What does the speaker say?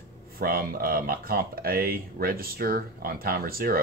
from my comp A register on timer 0.